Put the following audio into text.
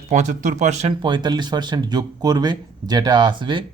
75% 45% যোগ করবে, যেটা আসবে।